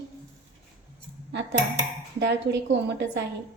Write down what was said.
आता डाळ थोडी कोमटच आहे.